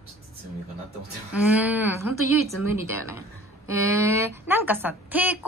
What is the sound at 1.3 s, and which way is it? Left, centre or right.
A woman's voice, centre.